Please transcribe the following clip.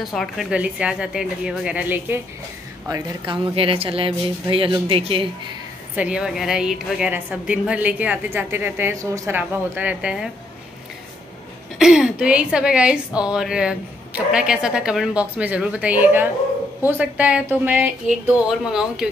Shortcut गली से आ जाते हैं डलिया वगैरह लेके। और इधर काम वगैरह चला है, भैया लोग देखिए सरिया वगैरह ईंट वगैरह सब दिन भर लेके आते जाते रहते हैं, शोर शराबा होता रहता है। तो यही सब है गाइस। और कपड़ा कैसा था कमेंट बॉक्स में ज़रूर बताइएगा। हो सकता है तो मैं एक दो और मंगाऊँ क्योंकि।